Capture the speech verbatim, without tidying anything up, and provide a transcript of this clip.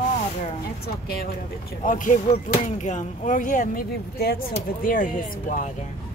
Water. That's okay, whatever. Okay, we'll bring them. Well, yeah, maybe that's over there, his water.